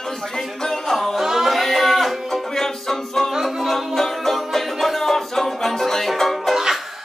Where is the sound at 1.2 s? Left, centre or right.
Centre.